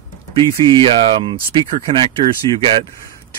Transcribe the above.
Beefy speaker connectors. So you've got